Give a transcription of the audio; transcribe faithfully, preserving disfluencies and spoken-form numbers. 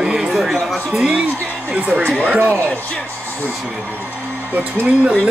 He is a, he is a dog. Pretty sure they do. Between the